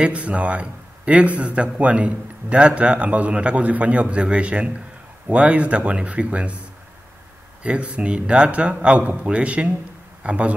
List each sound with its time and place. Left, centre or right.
0.0 s a man's voice: right
7.6 s a man's voice: right